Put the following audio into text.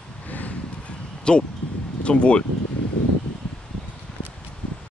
So, zum Wohl.